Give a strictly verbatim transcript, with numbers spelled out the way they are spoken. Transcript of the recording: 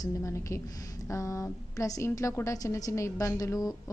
మనకి. ప్లస్ ఇంట్లో కూడా చిన్న చిన్న ఇబ్బందులు.